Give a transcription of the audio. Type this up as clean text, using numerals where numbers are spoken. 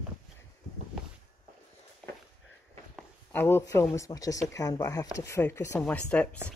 I will film as much as I can, but I have to focus on my steps.